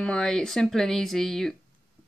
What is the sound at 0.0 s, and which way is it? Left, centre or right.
Speech, centre.